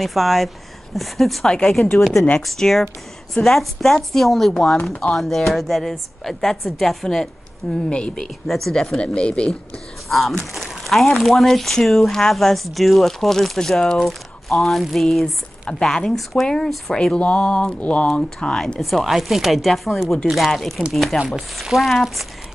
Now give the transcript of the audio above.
25. It's like I can do it the next year. So that's the only one on there that's a definite maybe. That's a definite maybe. I have wanted to have us do a Quilt as the Go on these batting squares for a long, long time. And so I think I definitely will do that. It can be done with scraps.